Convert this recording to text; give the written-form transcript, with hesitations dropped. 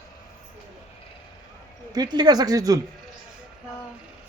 पेटली का साक्षी चूल? हा.